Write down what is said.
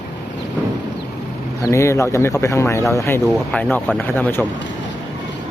อันนี้เราจะไม่เข้าไปข้างในเราให้ดูภายนอกก่อนนะครับท่านผู้ชม